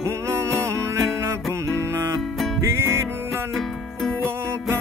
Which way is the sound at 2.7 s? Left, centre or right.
Right.